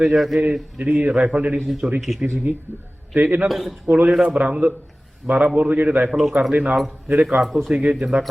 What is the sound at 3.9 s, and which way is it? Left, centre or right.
A man's voice, right.